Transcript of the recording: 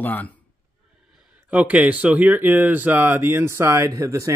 On. Okay, so here is the inside of this